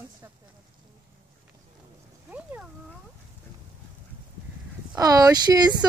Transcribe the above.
Oh, she is so.